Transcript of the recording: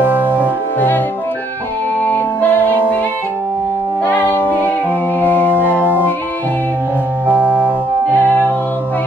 Let it be, let it be, let it be, let it be. There will be.